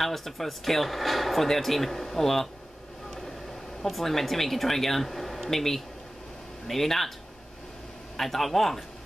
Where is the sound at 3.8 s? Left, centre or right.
Centre.